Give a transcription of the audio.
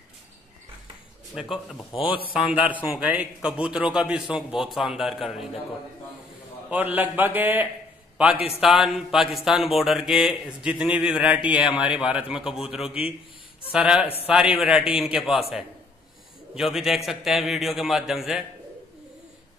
देखो बहुत शानदार शौक है, एक कबूतरों का भी शौक बहुत शानदार कर रहे हैं देखो। और लगभग पाकिस्तान बॉर्डर के जितनी भी वैरायटी है हमारे भारत में कबूतरों की, सारी वैरायटी इनके पास है, जो भी देख सकते हैं वीडियो के माध्यम से।